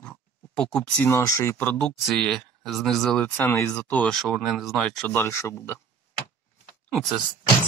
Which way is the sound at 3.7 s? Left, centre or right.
Centre.